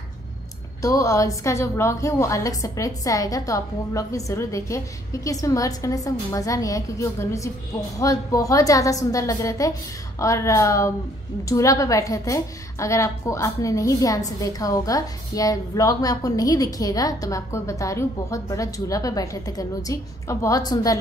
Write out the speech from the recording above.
तो इसका जो ब्लॉग है वो अलग सेपरेट से आएगा, तो आप वो ब्लॉग भी ज़रूर देखिए, क्योंकि इसमें मर्ज करने से मज़ा नहीं आया, क्योंकि वो गन्नू जी बहुत बहुत ज़्यादा सुंदर लग रहे थे और झूला पे बैठे थे। अगर आपने नहीं ध्यान से देखा होगा या ब्लॉग में आपको नहीं दिखेगा तो मैं आपको बता रही हूँ, बहुत बड़ा झूला पे बैठे थे गन्नू जी और बहुत सुंदर।